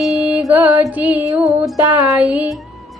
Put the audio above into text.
गचिउताई.